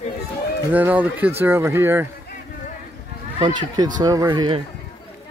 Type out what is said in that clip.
And then all the kids are over here. Bunch of kids over here.